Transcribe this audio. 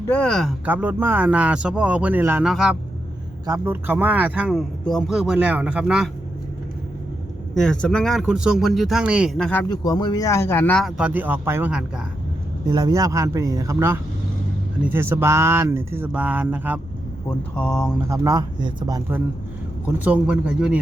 เด้อกลับรถมาหน้าสพอเพิ่นนี่ล่ะเนาะครับ กลับรถเข้ามาทั้งตัวอำเภอเพิ่นแล้วนะครับเนาะ เนี่ยสำนักงานขนส่งเพิ่นอยู่ทางนี้นะครับอยู่ขวามือวิทยาคือกันนะตอนที่ออกไปบางหันกะ นี่ละวิทยาผ่านไปนี่นะครับเนาะ อันนี้เทศบาลนี่เทศบาลนะครับโพนทองนะครับเนาะเทศบาลเพิ่นขนส่งเพิ่นก็อยู่นี่